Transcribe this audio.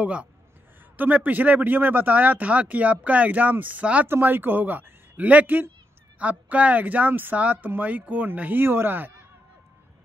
होगा। तो मैं पिछले वीडियो में बताया था कि आपका एग्ज़ाम 7 मई को होगा, लेकिन आपका एग्ज़ाम 7 मई को नहीं हो रहा है।